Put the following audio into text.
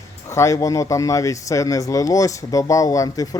Хай воно там навіть все не злилось, додав антифриз.